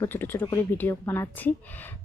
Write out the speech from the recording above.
ছোটো ছোটো করে ভিডিও বানাচ্ছি।